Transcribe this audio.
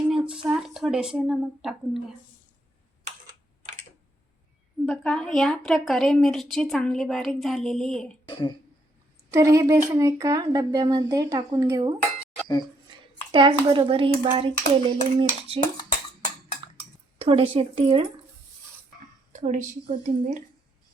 चवीनुसार थोडेसे नमक टाकून घ्या. बघा, या प्रकारे मिरची चांगली बारीक झालेली आहे. तर हे बेसन एका डब्यामध्ये टाकून घेऊ. त्याचबरोबर ही बारीक केलेली मिरची, थोडेसे तीळ, थोडीशी कोथिंबीर.